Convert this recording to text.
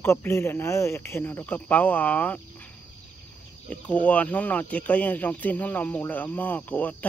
Có pli là nó khi nó có bao à của nó chỉ có những dòng tin nó mù là mà của.